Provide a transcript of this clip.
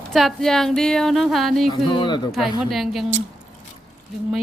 จัดอย่างเดียวนะคะ นี่คือไข่มดแดงยังไม่